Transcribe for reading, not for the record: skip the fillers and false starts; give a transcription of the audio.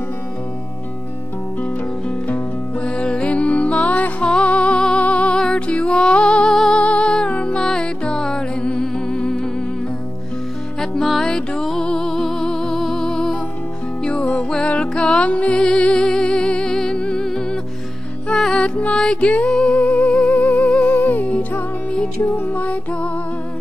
Well, in my heart you are, my darling. At my door you're welcome in. At my gate I'll meet you, my darling.